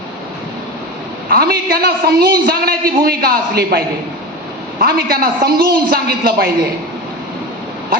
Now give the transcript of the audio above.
आम्ही त्यांना समजून सांगण्याची भूमिका असली पाहिजे. आम्ही त्यांना समजून सांगितलं पाहिजे.